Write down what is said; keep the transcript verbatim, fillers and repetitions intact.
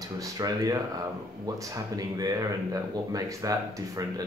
To Australia, um, what's happening there and uh, what makes that different?